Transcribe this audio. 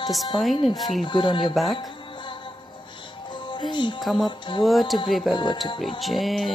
The spine and feel good on your back. And come up vertebrae by vertebrae, gently.